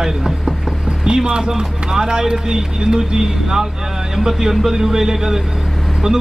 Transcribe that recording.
ഈ മാസം 4289 രൂപയിലേക്ക് അത് ഒന്ന്.